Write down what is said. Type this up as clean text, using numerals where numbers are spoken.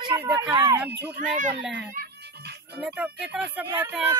चीज़ देखा है, हम झूठ नहीं बोल रहे हैं। नहीं तो कितना सब रहते हैं।